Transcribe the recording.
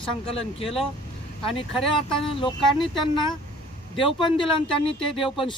संकलन केलं आणि खऱ्या अर्थाने लोकांनी त्यांना देवपण दिलं आणि त्यांनी ते देवपण.